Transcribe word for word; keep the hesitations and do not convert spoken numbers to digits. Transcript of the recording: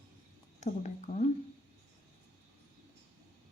ತಗೋಬೇಕು.